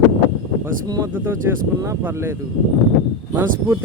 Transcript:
పసుపు ముద్దతో చేసుకున్నా పర్లేదు. మనస్ఫూర్తి.